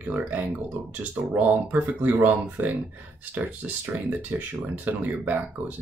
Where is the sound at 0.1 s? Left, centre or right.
Right.